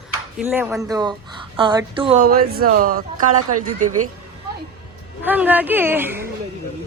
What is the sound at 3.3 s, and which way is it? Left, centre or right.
Speech, right.